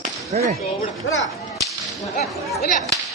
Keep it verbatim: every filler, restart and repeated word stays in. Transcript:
Ready.